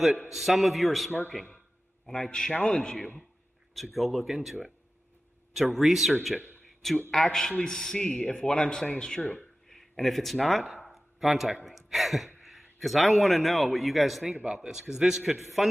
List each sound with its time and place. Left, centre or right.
0.3 s a man's voice: centre
3.7 s a man's voice: centre
8.2 s speech: left
9.7 s a sound: centre
11.6 s a man's voice: centre
14.4 s a man's voice: centre